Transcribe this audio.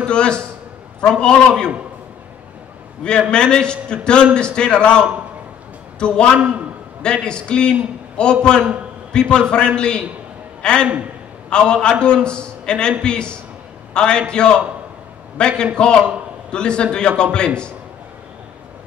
To us from all of you. We have managed to turn the state around to one that is clean, open, people-friendly, and our Aduns and MPs are at your beck and call to listen to your complaints.